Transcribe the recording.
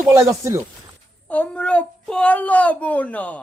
পলাই যাচ্ছিল। আমরা পালাবো না।